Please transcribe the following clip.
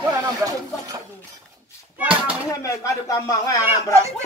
Nwaanyị Anambra. Nwaanyị Anambra, ihe mere adịkwa mma, nwaanyị Anambra.